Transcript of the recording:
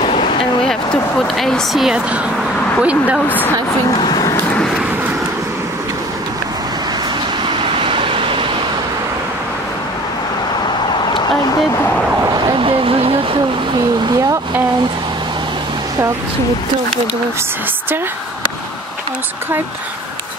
And we have to put AC at windows, I think. I did a YouTube video and talked a little bit with sister on Skype.